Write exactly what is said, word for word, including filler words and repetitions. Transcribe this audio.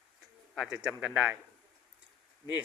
อาจจะจำกันได้ นี่